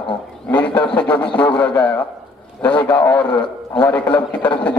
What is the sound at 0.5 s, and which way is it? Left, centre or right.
A man's voice, left.